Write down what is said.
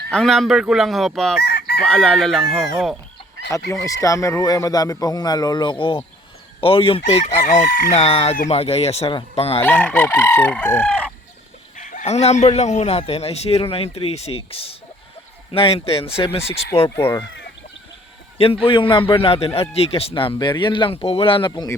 Ang number ko lang ho, paalala lang ho. At yung scammer ho, eh madami pa hong naloloko. Or yung fake account na gumagaya sa pangalan ko, picture ko. Ang number lang ho natin ay 0936 910 7644. Yan po yung number natin at GCash number. Yan lang po, wala na pong iba.